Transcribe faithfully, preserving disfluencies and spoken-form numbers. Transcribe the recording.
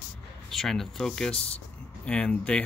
Just trying to focus, and they